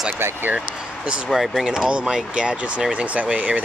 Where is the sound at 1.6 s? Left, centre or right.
Centre.